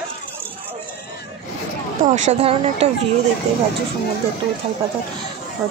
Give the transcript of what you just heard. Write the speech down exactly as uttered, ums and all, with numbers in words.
তো অসাধারণ একটা ভিউ দেখতে পাচ্ছ, সমুদ্রে একটা উথাল পাতাল।